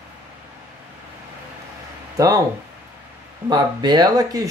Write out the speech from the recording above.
Então, uma bela